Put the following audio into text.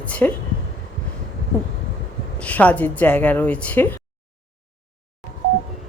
সাজের জায়গা রয়েছে।